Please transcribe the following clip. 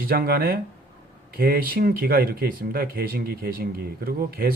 지장간에 개신기가 이렇게 있습니다. 개신기, 개신기. 그리고